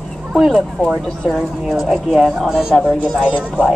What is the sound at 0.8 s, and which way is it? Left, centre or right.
Speech, left.